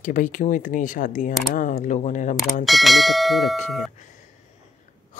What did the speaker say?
कि भाई क्यों इतनी शादियाँ ना लोगों ने रमज़ान से पहले तक क्यों रखी हैं।